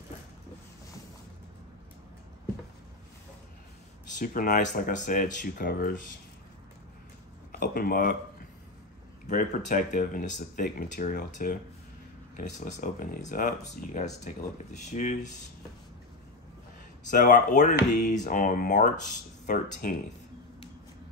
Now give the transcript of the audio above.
Super nice, like I said, shoe covers. Open them up. Very protective, and it's a thick material too. Okay, so let's open these up so you guys take a look at the shoes. So I ordered these on March 13th.